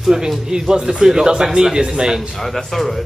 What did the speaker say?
He wants to prove he doesn't need his mange. That's alright.